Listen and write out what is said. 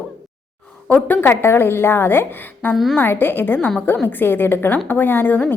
ഒട്ടും കട്ടകളില്ലാതെ നന്നായിട്ട് ഇത് നമുക്ക് മിക്സ് ചെയ്തെടുക്കണം. അപ്പോൾ ഞാനിതൊന്ന്